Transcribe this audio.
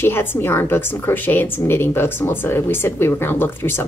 She had some yarn books, some crochet, and some knitting books, and we said we were going to look through some.